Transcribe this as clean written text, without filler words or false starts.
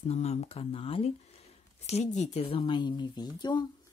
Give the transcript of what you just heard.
На моем канале. Следите за моими видео.